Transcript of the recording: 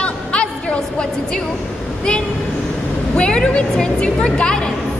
Us girls what to do, then where do we turn to for guidance?